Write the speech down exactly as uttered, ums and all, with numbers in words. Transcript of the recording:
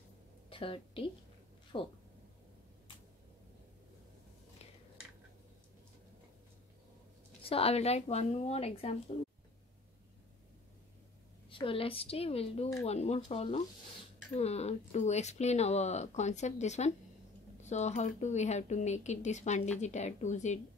thirty-four. So I will write one more example. So let's see, we'll do one more problem uh, to explain our concept, this one. So how do we have to make it this one digit or two